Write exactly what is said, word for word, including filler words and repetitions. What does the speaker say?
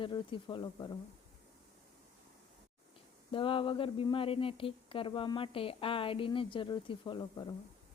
જરૂરથી ફોલો કરો. દવા વગર બીમારીને ઠીક કરવા માટે આ આઈડીને જરૂરથી ફોલો કરો.